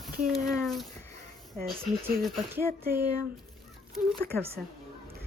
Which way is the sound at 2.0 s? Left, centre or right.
Centre.